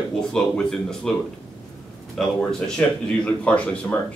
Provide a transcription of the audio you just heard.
Will float within the fluid. In other words, a ship is usually partially submerged.